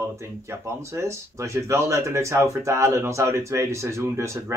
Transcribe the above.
Het in het Japans is. Want als je het wel letterlijk zou vertalen, dan zou dit tweede seizoen dus het